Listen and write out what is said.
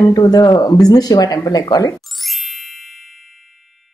To the business Shiva temple, I call it.